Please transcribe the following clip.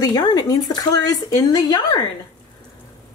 The yarn, it means the color is in the yarn.